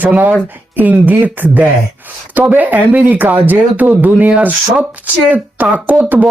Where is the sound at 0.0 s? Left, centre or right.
Right.